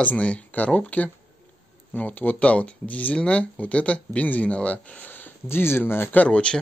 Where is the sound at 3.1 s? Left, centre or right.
Centre; by 5.3 s left.